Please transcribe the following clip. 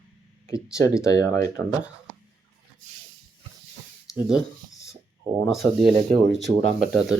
കിച്ചടി തയ്യാറായിട്ടുണ്ട്. ഇത് ഓണസദ്യയിലേക്ക് ഒഴിച്ചുകൂടാൻ പറ്റാത്തൊരു.